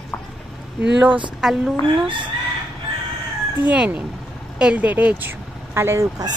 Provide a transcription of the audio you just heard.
Los alumnos tienen el derecho a la educación.